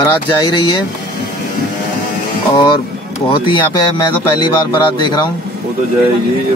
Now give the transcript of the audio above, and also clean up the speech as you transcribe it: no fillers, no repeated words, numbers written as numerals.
बारात जा ही रही है और बहुत ही यहाँ पे मैं तो पहली बार बारात देख रहा हूँ। वो तो जाएगी।